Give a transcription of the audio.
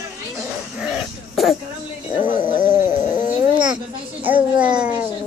Sekarang lately.